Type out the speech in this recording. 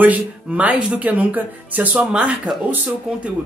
Hoje, mais do que nunca, se a sua marca ou seu conteúdo